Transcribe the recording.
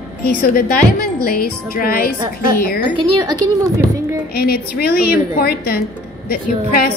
Okay, so the diamond glaze dries clear. Can you move your finger? And it's really important that you press.